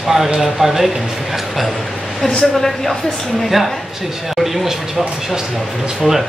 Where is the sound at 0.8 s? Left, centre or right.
Centre.